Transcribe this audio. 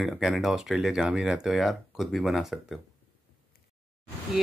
Canada, Australia जहाँ भी रहते हो यार, खुद भी बना सकते हो।